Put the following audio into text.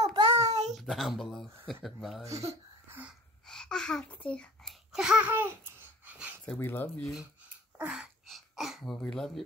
Bye. Down below. Bye. I have to. Say we love you. Well, we love you.